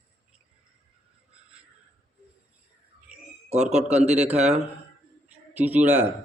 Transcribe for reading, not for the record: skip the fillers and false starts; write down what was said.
কর্কটক্রান্তি রেখা, চুঁচুড়া।